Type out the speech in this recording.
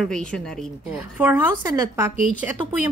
Reservation na rin po. For house and lot package, ito po yung